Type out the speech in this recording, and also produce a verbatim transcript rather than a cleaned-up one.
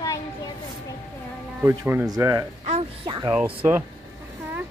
Which one is that? Elsa. Elsa? Uh-huh.